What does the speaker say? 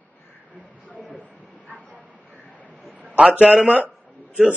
આચારમાં.